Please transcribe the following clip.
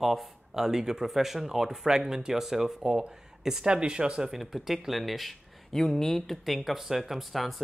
of a legal profession or to fragment yourself or establish yourself in a particular niche, you need to think of circumstances.